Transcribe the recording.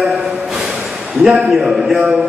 Nhắc nhở nhau.